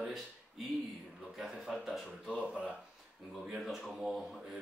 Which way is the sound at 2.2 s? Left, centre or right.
Centre.